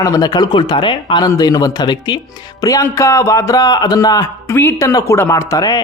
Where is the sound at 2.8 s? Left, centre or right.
Left.